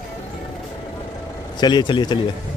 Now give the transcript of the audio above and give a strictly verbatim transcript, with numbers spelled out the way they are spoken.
चलिए चलिए चलिए।